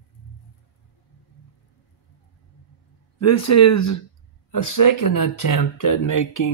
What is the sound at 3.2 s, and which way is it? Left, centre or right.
Speech, left.